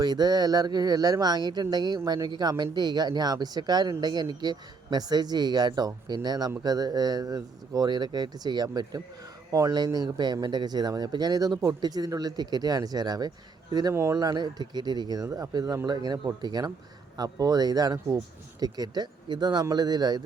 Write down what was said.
ഇത് എല്ലാവരും വാങ്ങിയിട്ടുണ്ടെങ്കിൽ എനിക്ക് കമൻറ്റ് ചെയ്യുക. ഇനി ആവശ്യക്കാരുണ്ടെങ്കിൽ എനിക്ക് മെസ്സേജ് ചെയ്യുക കേട്ടോ. പിന്നെ നമുക്കത് കൊറിയറൊക്കെ ആയിട്ട് ചെയ്യാൻ പറ്റും. ഓൺലൈൻ നിങ്ങൾക്ക് പേയ്മെൻറ്റൊക്കെ ചെയ്താൽ മതി. അപ്പോൾ ഞാനിതൊന്ന് പൊട്ടിച്ച് ഇതിന്റെ ഉള്ളിൽ ടിക്കറ്റ് കാണിച്ചു തരാവേ. ഇതിന്റെ മുകളിലാണ് ടിക്കറ്റ് ഇരിക്കുന്നത്. അപ്പോൾ ഇത് നമ്മൾ ഇങ്ങനെ പൊട്ടിക്കണം. അപ്പോൾ ഇതാണ് ടിക്കറ്റ്. ഇത് നമ്മളിതിൽ ഇത്.